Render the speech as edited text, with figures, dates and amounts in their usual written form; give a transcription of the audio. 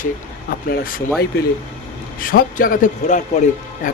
আপনারা সময় পেলে সব জায়গাতে ঘোরার পরে।